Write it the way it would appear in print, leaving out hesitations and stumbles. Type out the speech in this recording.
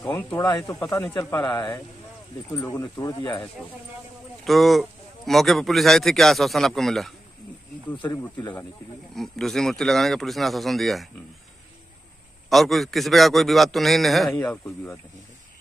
कौन तोड़ा है तो पता नहीं चल पा रहा है, लेकिन लोगों ने तोड़ दिया है। तो मौके पर पुलिस आई थी, क्या आश्वासन आपको मिला? दूसरी मूर्ति लगाने के लिए। दूसरी मूर्ति लगाने का पुलिस ने आश्वासन दिया है। और कोई किसी प्रकार कोई विवाद तो नहीं है? नहीं, और कोई विवाद नहीं है।